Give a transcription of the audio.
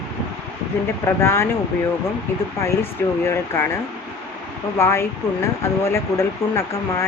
ഇതിൻ്റെ പ്രധാന ഉപയോഗം ഇത് പൈൽസ് രോഗികൾക്കാണ്. അപ്പോൾ വായ്പുണ്ണ് അതുപോലെ കുടൽപുണ്ണൊക്കെ.